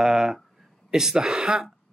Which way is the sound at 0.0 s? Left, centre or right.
Centre.